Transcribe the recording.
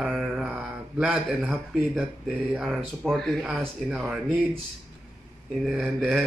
Are glad and happy that they are supporting us in our needs, and they